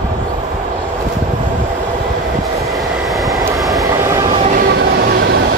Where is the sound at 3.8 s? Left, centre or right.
Centre.